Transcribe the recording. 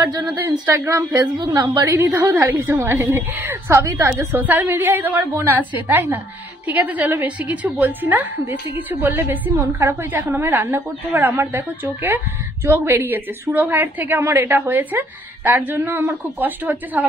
জন্য তো Instagram Facebook নাম্বারই নিতে হবে, তার কিছু মানে নেই, সবই তো আছে সোশ্যাল মিডিয়ায় তোমার বোন আছে, তাই না? ঠিক আছে চলো, বেশি কিছু বলছি না, বেশি কিছু বললে বেশি মন খারাপ হয়েছে। এখন আমায় রান্না করতে হবে। আর আমার দেখো চোখে চোখ বেরিয়েছে, সুরো ভাইয়ের থেকে আমার এটা হয়েছে, তার জন্য আমার খুব কষ্ট হচ্ছে। সকাল।